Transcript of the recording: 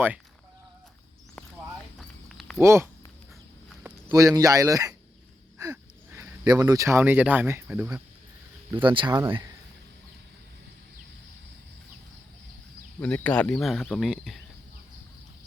อย โอ้ ตัวยังใหญ่เลย เดี๋ยวมาดูเช้านี้จะได้ไหมมาดูครับ ดูตอนเช้าหน่อย บรรยากาศดีมากครับตรงนี้